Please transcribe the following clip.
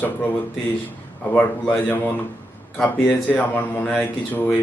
চক্রবর্তী আবার প্রলয় যেমন কাঁপিয়েছে, আমার মনে হয় কিছু এই।